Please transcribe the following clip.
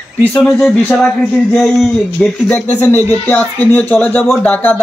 পিছনে যে বিশাল আকৃতির যে গেটটি দেখতেছেন, এই গেটটি আজকে নিয়ে চলে যাব ঢাকা।